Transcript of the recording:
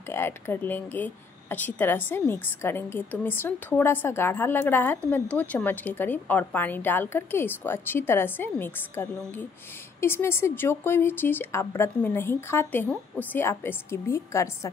Add कर लेंगे, अच्छी तरह से मिक्स करेंगे। तो मिश्रण थोड़ा सा गाढ़ा लग रहा है तो मैं 2 चम्मच के करीब और पानी डाल करके इसको अच्छी तरह से मिक्स कर लूँगी। इसमें से जो कोई भी चीज़ आप व्रत में नहीं खाते हो उसे आप स्किप भी कर सकते।